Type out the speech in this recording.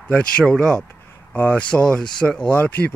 that showed up. I saw a lot of people.